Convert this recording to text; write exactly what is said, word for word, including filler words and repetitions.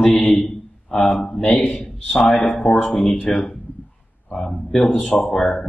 The um, make side, of course, we need to um, build the software.